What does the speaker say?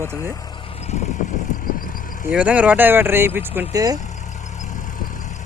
పోతుంది. ఈ విధంగా రోటావేటర్ వేయించుకుంటే.